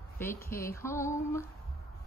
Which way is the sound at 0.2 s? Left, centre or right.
Centre.